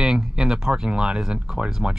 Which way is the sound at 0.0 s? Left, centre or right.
Centre.